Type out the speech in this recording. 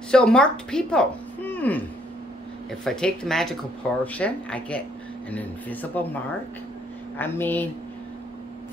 So marked people. If I take the magical potion, I get an invisible mark. I mean,